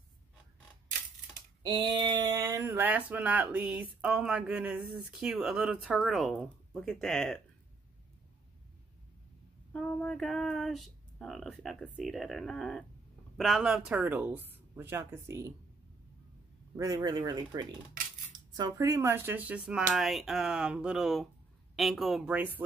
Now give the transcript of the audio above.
And last but not least, oh my goodness, this is cute. A little turtle. Look at that. Oh my gosh. I don't know if y'all can see that or not. But I love turtles, which y'all can see. Really, really, really pretty. So pretty much that's just my little ankle bracelet.